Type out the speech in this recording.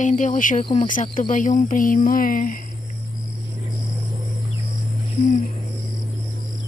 Hindi ako sure kung magsakto ba yung primer.